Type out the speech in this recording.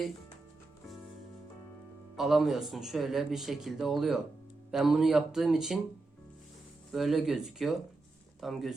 Alamıyorsun. Şöyle bir şekilde oluyor. Ben bunu yaptığım için böyle gözüküyor. Tam göz.